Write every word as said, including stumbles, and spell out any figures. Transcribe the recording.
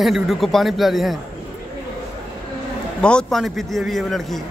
डुगडुग को पानी पिला रही हैं, बहुत पानी पीती है अभी ये लड़की।